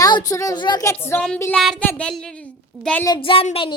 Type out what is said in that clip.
Ya Turuncu Roket zombilerde delireceğim beni.